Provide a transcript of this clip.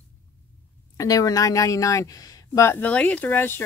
And they were $9.99. But the lady at the register